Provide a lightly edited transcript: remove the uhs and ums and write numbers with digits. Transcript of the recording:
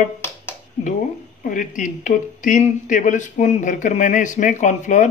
2 और ये 3, तो 3 टेबल स्पून भरकर मैंने इसमें कॉर्नफ्लोर।